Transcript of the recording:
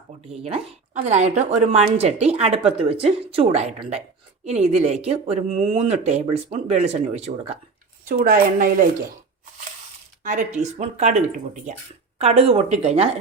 Support ചെയ്യണേ. അതിനായിട്ട് ഒരു മൺചട്ടി അടുപ്പത്ത് വെച്ച് ചൂടായിട്ടുണ്ട്. ഇനി ഇതിലേക്ക് ഒരു 3 ടേബിൾ സ്പൂൺ വെളിച്ചെണ്ണ ഒഴിച്ച് കൊടുക്കാം. ചൂടായ എണ്ണയിലേക്ക് 1/2 ടീസ്പൂൺ കടുകിട്ട് പൊട്ടിക്കാം. കടുക് പൊട്ടിക്കഴിഞ്ഞാൽ